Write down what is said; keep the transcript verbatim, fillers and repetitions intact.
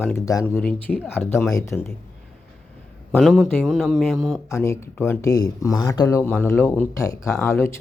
మనకి దాని గురించి అర్థమవుతుంది. మనము దేవుని నమ్మాము అనేటువంటి మాటలు మనలో ఉంటాయి. ఆలోచన.